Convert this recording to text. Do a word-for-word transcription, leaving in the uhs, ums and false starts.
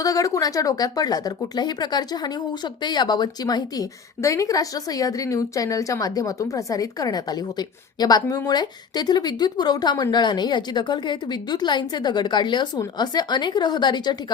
दगड कुणाच्या डोक्यात पडला तर कुठल्याही प्रकारची हानी होऊ शकते. याबाबतची माहिती दैनिक राष्ट्र सह्याद्री न्यूज चॅनलच्या माध्यमातून प्रसारित करण्यात आली होती. या बातमीमुळे तेथील विद्युत पुरवठा मंडळाने याची दखल घेत विद्युत लाईनचे दगड काढले असून असे अनेक रहदारीच्या ठिकाणी.